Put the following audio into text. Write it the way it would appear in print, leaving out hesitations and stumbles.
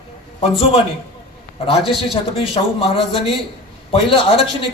पंजोबांनी, राजर्षी छत्रपती शाहू महाराजांनी पहिलं आरक्षण.